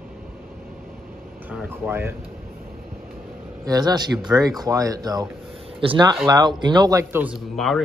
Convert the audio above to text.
Kind of quiet. Yeah, it's actually very quiet though. It's not loud. You know, like those modern